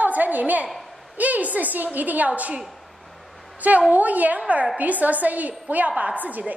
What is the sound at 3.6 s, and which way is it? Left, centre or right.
A woman's voice, right.